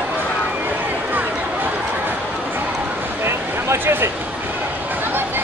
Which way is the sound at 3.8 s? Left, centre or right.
Right.